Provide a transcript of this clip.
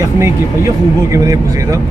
یخنۍ کې په یخو اوبو کې به دی کوزېده.